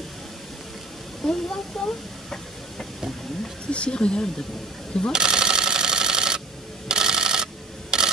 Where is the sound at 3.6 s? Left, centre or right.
Left.